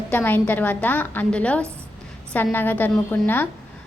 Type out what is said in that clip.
మొత్తం అయిన తర్వాత అందులో సన్నగా తరుముకున్న.